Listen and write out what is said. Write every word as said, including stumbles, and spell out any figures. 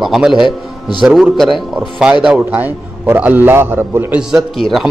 अमल है, ज़रूर करें और फ़ायदा उठाएं और अल्लाह रब्बुल इज़्ज़त की रहमत।